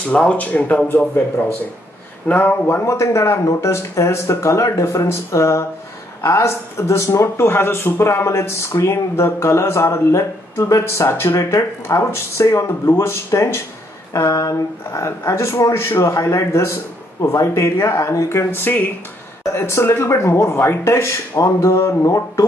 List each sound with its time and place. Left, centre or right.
0.4 s speech: left
0.8 s speech: left
2.2 s speech: left
2.8 s speech: left
19.5 s speech: left
21.4 s speech: left